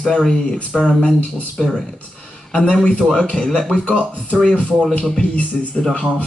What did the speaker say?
Very experimental spirit. And then we thought, okay, we've got 3 or 4 little pieces that are half